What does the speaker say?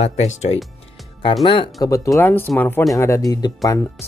Tes coy. Karena kebetulan smartphone yang ada di depan.